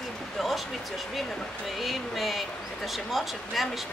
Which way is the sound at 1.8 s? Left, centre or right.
Centre.